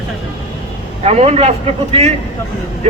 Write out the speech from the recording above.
এমন রাষ্ট্রপতি।